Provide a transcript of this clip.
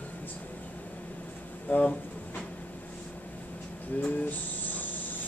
This.